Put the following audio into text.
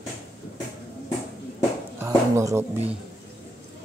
Allah Rabbi.